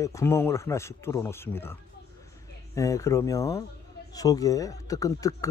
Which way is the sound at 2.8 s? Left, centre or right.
Centre.